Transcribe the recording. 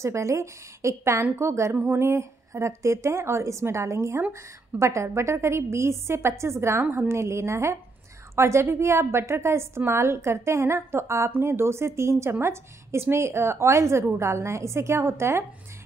सबसे पहले एक पैन को गर्म होने रख देते हैं और इसमें डालेंगे हम बटर। बटर करीब 20 से 25 ग्राम हमने लेना है। और जब भी आप बटर का इस्तेमाल करते हैं ना, तो आपने 2 से 3 चम्मच इसमें ऑयल ज़रूर डालना है। इससे क्या होता है